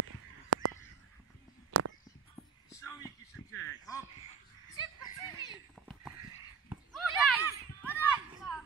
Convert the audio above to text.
Strzał Miki, szybciej, hop! Szybko, przyjmij! Podaj! Podaj!